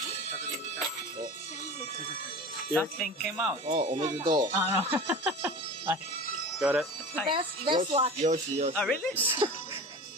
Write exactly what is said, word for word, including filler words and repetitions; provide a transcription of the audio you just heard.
Nothing came out. お、おめでとう。あの、はい。 Got it. Best, best luck. よしよし。 Ah, really?